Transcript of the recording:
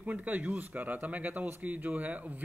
का यूज़ कर रहा था। मैं कहता हूँ उसकी जो है।